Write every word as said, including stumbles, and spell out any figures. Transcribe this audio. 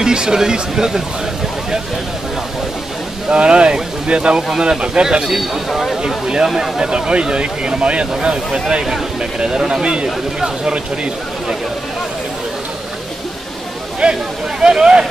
Chorizo le dice el otro. No, no, un día estábamos jugando la tocata así, y el culiao me, me tocó y yo dije que no me había tocado y fue atrás y me, me creyeron a mí y el culiao me hizo zorro chorizo y le quedó. ¡Eh! ¡Primero, eh!